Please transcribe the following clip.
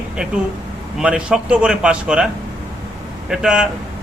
একটু মানে শক্ত করে পাশ করা। এটা।